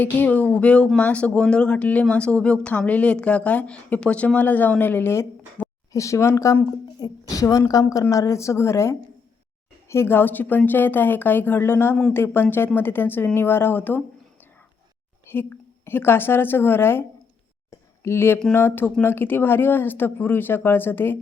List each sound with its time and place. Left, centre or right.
0.0 s speech: left
5.6 s a sound: left
5.9 s a woman's voice: left
15.3 s a woman's voice: left
17.7 s a sound: left
18.5 s speech: left